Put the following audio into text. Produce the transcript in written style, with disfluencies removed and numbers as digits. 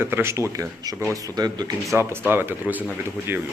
Три штуки, щоб ось сюди до кінця поставити, друзі, на відгодівлю.